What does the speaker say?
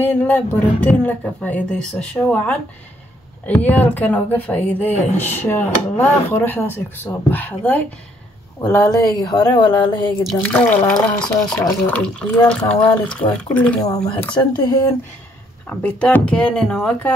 Leh borotiin leh, ka faa'iidaysasho wacan, ciyaalkana uga faa'iideeya insha Allah. Quruxdaasay kusoo baxday. Walaalahaygii hore, walaalahaygii dambe, walaalaha soo socda, ciyaalkan waalidka waa kulligiin waa mahadsantihiin. Cabitaankeenina waa.